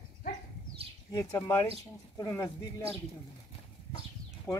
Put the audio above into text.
ये 44 इंच थोड़ा नज़दीक ले दिखा।